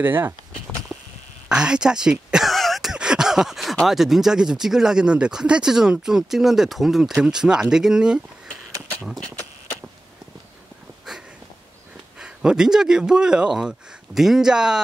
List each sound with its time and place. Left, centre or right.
0.0 s speech: right
0.9 s a sound: centre
1.5 s speech: centre
2.5 s a sound: centre
3.7 s speech: centre
12.2 s speech: centre